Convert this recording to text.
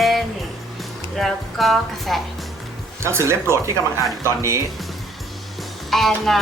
น แล้วก็กาแฟ หนังสือเล่มโปรดที่กำลังอ่านอยู่ตอนนี้ แอนนา